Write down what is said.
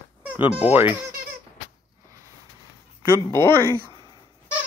Good boy. Good boy.